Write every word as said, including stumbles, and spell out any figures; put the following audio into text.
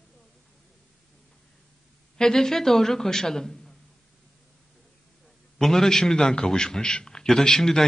Hedefe doğru koşalım. Bunlara şimdiden kavuşmuş ya da şimdiden.